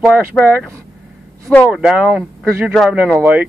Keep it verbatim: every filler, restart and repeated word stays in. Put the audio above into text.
Splashbacks, slow it down, because you're driving in a lake.